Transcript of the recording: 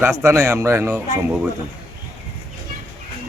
রাস্তা নাই, আমরা এন সম্ভব হইতো না।